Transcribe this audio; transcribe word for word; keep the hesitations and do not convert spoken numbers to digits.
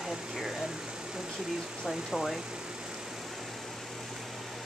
Headgear and the kitty's play toy.